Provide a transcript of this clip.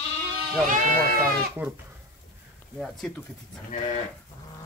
Iarăși frumoasă, are corp. Ia, ție tu, fetiță.